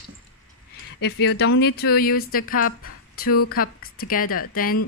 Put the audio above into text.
If you don't need to use the cup, two cups together, then